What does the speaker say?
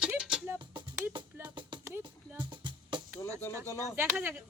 বিপ্লব বিপ্লব বিপ্লব। চলো চলো চলো। দেখা যাক।